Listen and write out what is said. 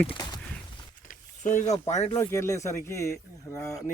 So ఇక పాయింట్లోకి వెళ్ళేసరికి.